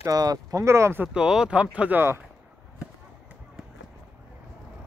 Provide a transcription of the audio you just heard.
자, 번갈아 가면서 또 다음 타자.